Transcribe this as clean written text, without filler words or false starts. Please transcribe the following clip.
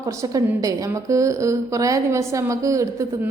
കുറച്ചൊക്കെ ഉണ്ട്. നമുക്ക് കുറേ ദിവസം നമുക്ക് എടുത്ത് തിന്നാൻ.